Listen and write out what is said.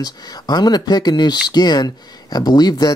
I'm going to pick a new skin. I believe that.